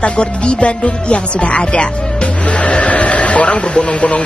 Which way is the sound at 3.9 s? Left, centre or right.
Left.